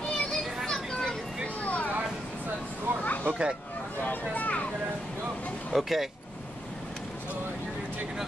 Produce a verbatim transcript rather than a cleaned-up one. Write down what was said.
Okay. Okay. So uh, you're gonna take another.